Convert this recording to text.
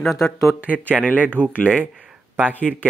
তথ্যের চ্যানেলে ঢুকলে পাখির।